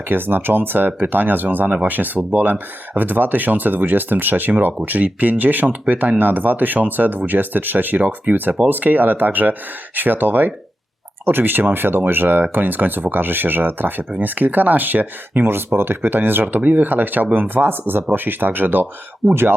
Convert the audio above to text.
Takie znaczące pytania związane właśnie z futbolem w 2023 roku, czyli 50 pytań na 2023 rok w piłce polskiej, ale także światowej. Oczywiście mam świadomość, że koniec końców okaże się, że trafię pewnie z kilkanaście, mimo że sporo tych pytań jest żartobliwych, ale chciałbym Was zaprosić także do udziału.